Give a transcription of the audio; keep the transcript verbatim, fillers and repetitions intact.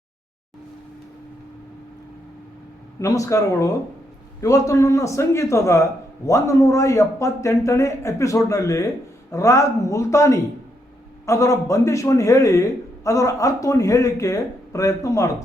ನಮಸ್ಕಾರಗಳು. ಇವತ್ತು ನನ್ನ ಸಂಗೀತದ ಒಂದು ನೂರ ಎಪ್ಪತ್ತೆಂಟನೇ ಎಪಿಸೋಡ್ನಲ್ಲಿ ರಾಗ್ ಮುಲ್ತಾನಿ ಅದರ ಬಂದಿಶವನ್ನು ಹೇಳಿ ಅದರ ಅರ್ಥವನ್ನು ಹೇಳಲಿಕ್ಕೆ ಪ್ರಯತ್ನ ಮಾಡುತ್ತೇನೆ.